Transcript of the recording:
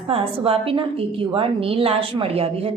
આસપાસ વાપીના એક યુવાનની લાશ મળી આવી હતી.